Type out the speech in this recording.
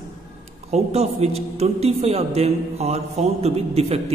out of which 25 of them are found to be defective.